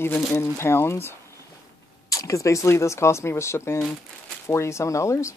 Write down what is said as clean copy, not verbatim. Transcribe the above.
Even in pounds. Because basically this cost me with shipping $47.